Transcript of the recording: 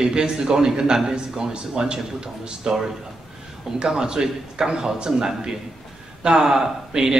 北边10公里跟南边10公里是完全不同的 story 啊。我们刚好正南边，那每年。